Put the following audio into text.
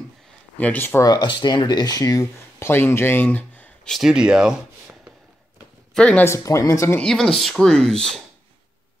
You know, just for a standard issue, plain Jane studio. Very nice appointments. I mean, even the screws